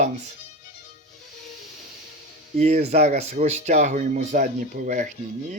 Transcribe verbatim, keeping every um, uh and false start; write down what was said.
І зараз розтягуємо задні поверхні ніг.